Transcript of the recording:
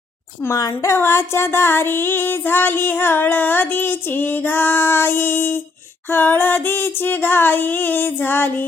मांडवाच्या दारी झाली हळदीची घाई, हळदीची घाई झाली.